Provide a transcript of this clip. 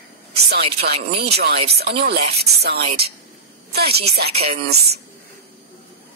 Side plank knee drives on your left side. 30 seconds.